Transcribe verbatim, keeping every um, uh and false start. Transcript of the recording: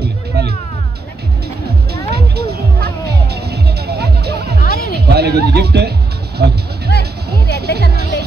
Bali ಬಾಲಿಗೊಂದು gift. Okay.